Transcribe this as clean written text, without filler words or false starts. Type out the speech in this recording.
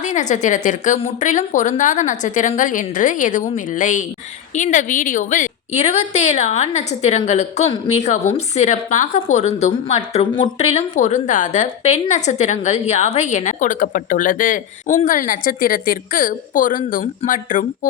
நட்சத்திரத்திற்கு முற்றிலும் பொருந்தாத நட்சத்திரங்கள் என்று எதுவும் இல்லை. இந்த வீடியோவில் 27 ஆண் நட்சத்திரங்களுக்கும் மிகவும் சிறப்பாக பொருந்தும் மற்றும் முற்றிலும் பொருந்தாத பெண் நட்சத்திரங்கள் யாவை என கொடுக்கப்பட்டுள்ளது. உங்கள் நட்சத்திரத்திற்கு பொருந்தும் மற்றும்.